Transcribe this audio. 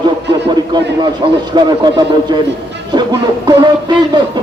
যোগ্য পরিকল্পনা সংস্কারের কথা বলছেন, সেগুলো কোনোদিন।